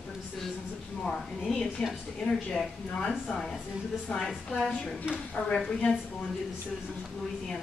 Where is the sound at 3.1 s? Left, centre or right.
Centre.